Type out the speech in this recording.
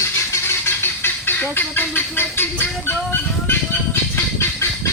তেজপাতা লুকিয়ে আসছি রে, দৌড়, দৌড়, দৌড়।